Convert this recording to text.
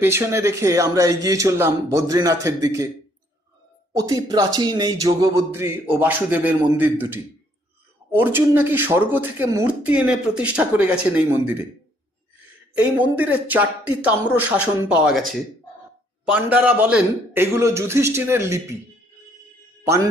পেছনে রেখে আমরা এগিয়ে চললাম বদ্রীনাথের দিকে। অতি প্রাচীন এই যোগবদ্রী ও বাসুদেবের মন্দির দুটি। অর্জুন নাকি স্বর্গ থেকে মূর্তি এনে প্রতিষ্ঠা করে গেছেন এই মন্দিরে। এই মন্দিরে 4টি তাম্র শাসন পাওয়া গেছে। পাণ্ডারা বলেন এগুলো যুধিষ্ঠিরের লিপি।